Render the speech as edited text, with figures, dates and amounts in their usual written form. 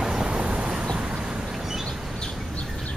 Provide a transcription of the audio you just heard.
(no speech)